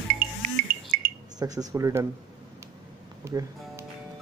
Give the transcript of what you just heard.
Successfully done. Okay.